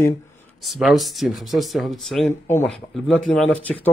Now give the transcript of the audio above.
67 65 91 ومرحبا. البنات اللي معنا في تيك توك.